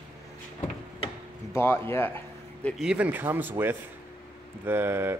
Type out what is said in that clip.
bought yet. It even comes with the